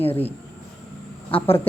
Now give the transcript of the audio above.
അപ്പുറത്തെ.